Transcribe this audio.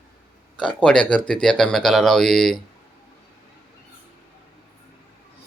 का कोड्या करते ते एकामेकाला राव हे?